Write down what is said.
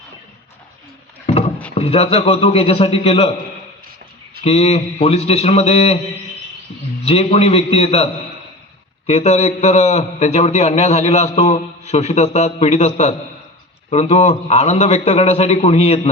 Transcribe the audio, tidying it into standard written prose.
जिजाचं कौतुक याच्यासाठी केलं की पोलीस स्टेशनमध्ये जे कोणी व्यक्ती येतात ते तर एकतर त्यांच्यावरती अन्याय झालेला असतो, शोषित असतात, पीडित असतात, परंतु आनंद व्यक्त करण्यासाठी कोणीही येत नाही.